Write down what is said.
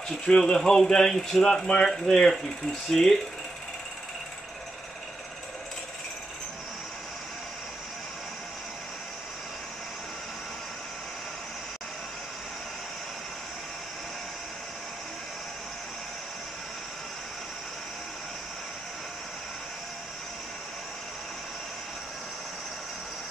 To drill the hole down to that mark there, if you can see it.